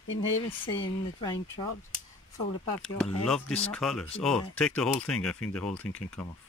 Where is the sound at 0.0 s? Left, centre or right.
Left.